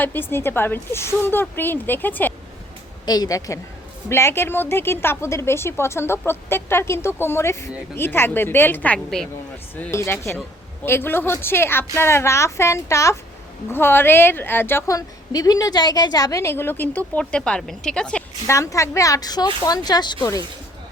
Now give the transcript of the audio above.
Piece নিতে পারবেন। কি সুন্দর প্রিন্ট দেখেছে, এই দেখেন ব্ল্যাকের মধ্যে কিন্তু আপুদের বেশি পছন্দ। প্রত্যেকটার কিন্তু কোমরে ই থাকবে, বেল্ট থাকবে। এই দেখেন, এগুলো হচ্ছে আপনারা rough and tough ঘরের যখন বিভিন্ন জায়গায় যাবেন এগুলো কিন্তু পরতে পারবেন, ঠিক আছে। দাম থাকবে 850 করে।